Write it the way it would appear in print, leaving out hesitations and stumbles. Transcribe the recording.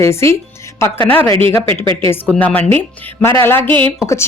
పక్కన రెడీగా పెట్టేసుకుందామండి. మరి అలాగే ఒక